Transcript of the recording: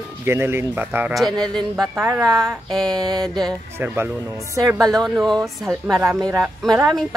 Jeneline Batara. Jeneline Batara and Sir Balono. Sir Balono, maraming.